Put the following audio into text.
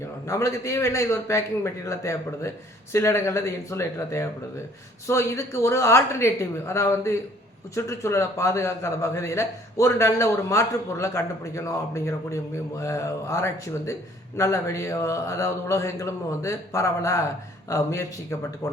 நம்மளுக்கு தேவைன்னா இது ஒரு பேக்கிங் மெட்டீரியலாக தேவைப்படுது, சில இடங்களில் இது இன்சுலேட்டராக தேவைப்படுது. ஸோ இதுக்கு ஒரு ஆல்டர்னேட்டிவ், அதாவது வந்து சுற்றுச்சூழலை பாதுகாக்காத வகையில் ஒரு நல்ல ஒரு மாற்றுப் பொருளை கண்டுபிடிக்கணும் அப்படிங்கிறக்கூடிய ஆராய்ச்சி வந்து நல்ல வெளியே, அதாவது உலகெங்கிலும் வந்து பரவலாக முயற்சிக்கப்பட்டு கொண்டு.